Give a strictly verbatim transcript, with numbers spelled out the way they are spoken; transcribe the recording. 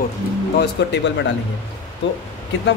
तो इसको टेबल में डालेंगे तो कितना।